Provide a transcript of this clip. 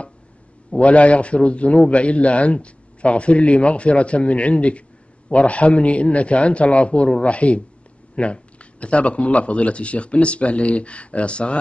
ولا يغفر الذنوب إلا أنت، فاغفر لي مغفرة من عندك وارحمني إنك أنت الغفور الرحيم. نعم. أثابكم الله فضيلة الشيخ. بالنسبة لصغائر.